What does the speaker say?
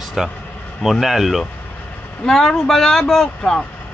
Monello. Me la ruba dalla bocca.